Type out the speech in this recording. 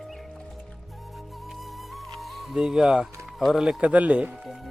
ಇದೀಗ ಅವರ ಲೆಕ್ಕದಲ್ಲಿ.